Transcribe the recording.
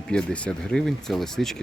50 гривень, це лисички.